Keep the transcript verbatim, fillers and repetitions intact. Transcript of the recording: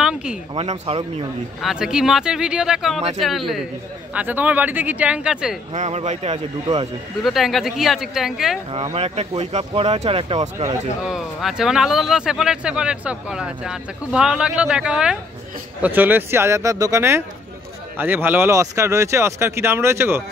নাম কি? আমার নাম শাহরুখ নিয়োগী। আচ্ছা, কি মাছের ভিডিও দেখো আমাদের চ্যানেলে? আচ্ছা, তোমার বাড়িতে কি ট্যাঙ্ক আছে? হ্যাঁ, আমার বাড়িতে আছে, দুটো আছে। দুটো ট্যাঙ্ক আছে। কি আছে ট্যাঙ্কে? আমার একটা কই কাপ করা আছে আর একটা অস্কার আছে। ও আচ্ছা, মানে আলাদা আলাদা সেপারেট সেপারেট সব করা আছে। আচ্ছা, খুব ভালো লাগলো দেখা হয়ে। তো চলে এসেছি আজাদার দোকানে। আজকে ভালো ভালো অস্কার রয়েছে। অস্কার কি দাম রয়েছে গো?